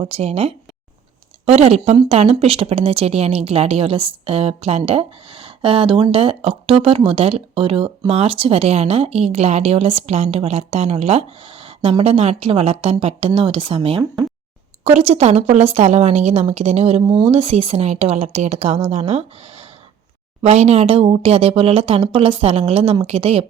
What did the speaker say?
ചെയ്യണേ. ഒരല്പം തണുപ്പ് ഇഷ്ടപ്പെടുന്ന ചെടിയാണ് ഈ ഗ്ലാഡിയോലസ് പ്ലാന്റ്. അതുകൊണ്ട് ഒക്ടോബർ മുതൽ ഒരു മാർച്ച് വരെയാണ് ഈ ഗ്ലാഡിയോലസ് പ്ലാന്റ് വളർത്താനുള്ള, നമ്മുടെ നാട്ടിൽ വളർത്താൻ പറ്റുന്ന ഒരു സമയം. കുറച്ച് തണുപ്പുള്ള സ്ഥലമാണെങ്കിൽ നമുക്കിതിനെ ഒരു 3 സീസണായിട്ട് വളർത്തിയെടുക്കാവുന്നതാണ്. വയനാട്, ഊട്ടി അതേപോലെയുള്ള തണുപ്പുള്ള സ്ഥലങ്ങളിൽ നമുക്കിത്.